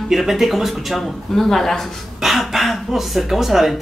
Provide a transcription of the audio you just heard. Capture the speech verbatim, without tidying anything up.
Y de repente, ¿cómo escuchamos? Unos balazos. ¡Pam, pam! Nos acercamos a la ventana.